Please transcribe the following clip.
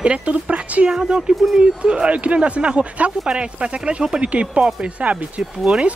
Ele é todo prateado, ó, que bonito. Ai, eu queria andar assim na rua. Sabe o que parece? Parece aquelas roupas de K-pop, sabe? Tipo, eu nem